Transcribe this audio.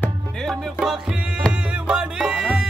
ډېر مې خوښي وړي.